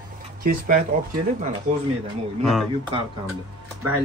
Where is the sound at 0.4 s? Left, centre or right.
Right.